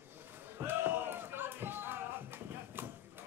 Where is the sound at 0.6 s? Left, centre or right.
Right.